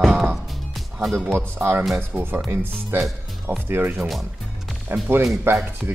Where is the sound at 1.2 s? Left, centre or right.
Right.